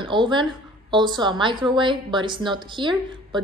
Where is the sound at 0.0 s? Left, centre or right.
Centre.